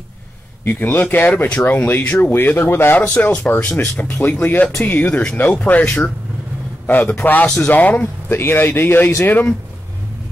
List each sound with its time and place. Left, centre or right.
0.7 s speech: left
3.0 s speech: left
7.1 s speech: left
8.3 s speech: left